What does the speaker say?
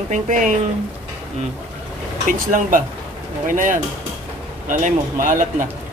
Ping ping. Pinch lang ba? Okay na yan. Lalay mo, maalat na.